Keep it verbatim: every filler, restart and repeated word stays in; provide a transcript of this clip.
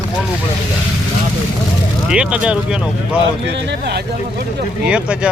એક હજાર રૂપિયાનો ભાવ થયો છે. એક હજાર.